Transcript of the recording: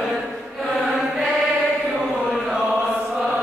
În vechiul.